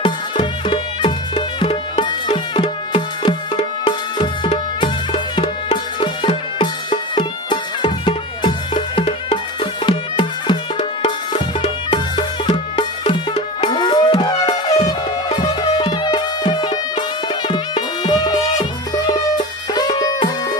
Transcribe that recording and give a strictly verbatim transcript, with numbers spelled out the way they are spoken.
(no speech)